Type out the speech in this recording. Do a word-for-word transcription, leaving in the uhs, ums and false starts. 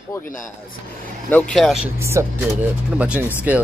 Organized. No cash accepted at pretty much any scale.